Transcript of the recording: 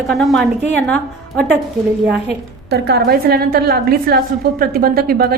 मांडके यांना अटक केलेली आहे. तर कारवाई झाल्यानंतर लागलीच लाचलुचपत प्रतिबंधक विभागाची.